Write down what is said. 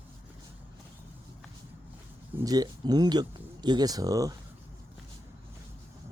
이제 문경역에서.